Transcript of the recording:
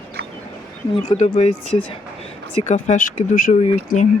Мені подобаються ці кафешки, дуже уютні.